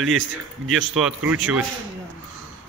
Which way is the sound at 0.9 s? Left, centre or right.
Centre.